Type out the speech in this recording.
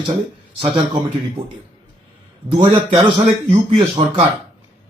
সালে সাচার কমিটির রিপোর্টে। 2013 সালে ইউপিএ সরকার।